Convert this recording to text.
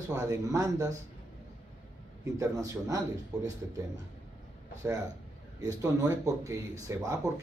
A demandas internacionales por este tema. O sea, esto no es porque se va porque